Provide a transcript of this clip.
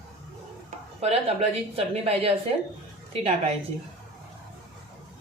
परत आपला जी चटणी पाहिजे असेल ती टाकायची.